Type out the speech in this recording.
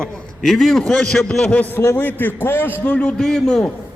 І Він хоче благословити кожну людину.